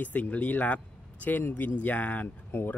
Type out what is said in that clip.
สิ่งลี้ลับ เช่นวิญญาณ โห